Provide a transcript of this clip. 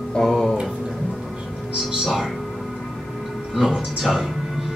Oh, I forgot about that shit. So sorry. I don't know what to tell you.